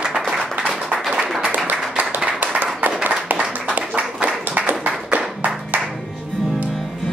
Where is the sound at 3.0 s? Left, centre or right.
Right.